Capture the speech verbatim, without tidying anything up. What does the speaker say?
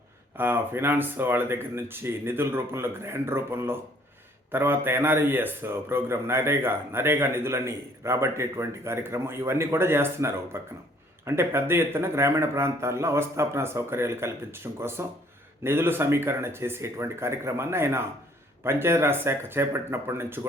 ఆ, ఫినాన్స్ వాళ్ళ దగ్గర నుంచి నిధుల రూపంలో, గ్రాంట్ రూపంలో, తర్వాత ఎన్ఆర్ఈఎస్ ప్రోగ్రామ్, నరేగా నరేగా నిధులని రాబట్టేటువంటి కార్యక్రమం, ఇవన్నీ కూడా చేస్తున్నారు ఒక పక్కన. అంటే పెద్ద ఎత్తున గ్రామీణ ప్రాంతాల్లో అవస్థాపన సౌకర్యాలు కల్పించడం కోసం నిధులు సమీకరణ చేసేటువంటి కార్యక్రమాన్ని ఆయన పంచాయతీరాజ్ శాఖ చేపట్టినప్పటి నుంచి.